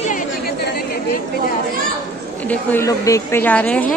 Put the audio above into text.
देखो ये लोग डेक पे जा रहे हैं।